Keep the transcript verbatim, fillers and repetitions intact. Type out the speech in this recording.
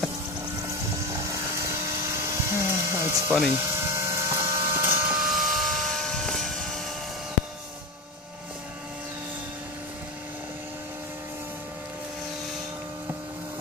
That's funny.